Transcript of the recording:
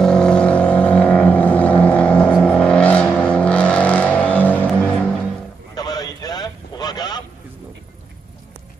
Kamera idzie. Uwaga.